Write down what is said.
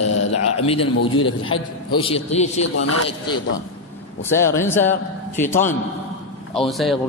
الأعمدة الموجودة في الحج هو شيطان، هذا شيطان، وسائر هنسا شيطان أو سائر.